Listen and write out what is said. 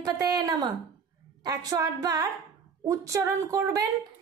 গণপতয়ে নমঃ 108 বার উচ্চারণ করবেন।